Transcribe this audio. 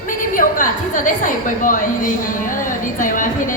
ไม่ได้มีโอกาสที่จะได้ใส่บ่อยๆอะไรอย่างงี้ก็เลยแบบดีใจมากที่ได้